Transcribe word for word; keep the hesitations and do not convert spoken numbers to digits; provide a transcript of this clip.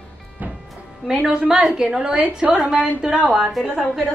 Menos mal que no lo he hecho, no me he aventurado a hacer los agujeros.